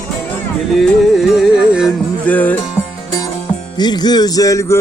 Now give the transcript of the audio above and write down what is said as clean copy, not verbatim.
Elinde bir güzel.